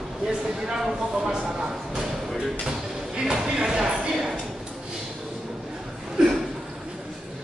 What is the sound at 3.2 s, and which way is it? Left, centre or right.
Speech, centre.